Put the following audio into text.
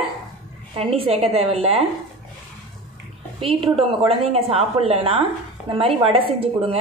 தண்ணி சேர்க்க தேவையில்ல. பீட்ரூட் உங்கள் குழந்தைங்க சாப்பிட்லன்னா இந்த மாதிரி வடை செஞ்சு கொடுங்க.